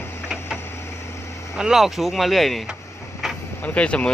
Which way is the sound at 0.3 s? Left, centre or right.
Centre.